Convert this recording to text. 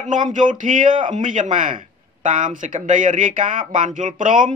នាំយោធាមីយ៉ាន់ម៉ាតាមសេចក្តីរាយការណ៍បានយល់ព្រម។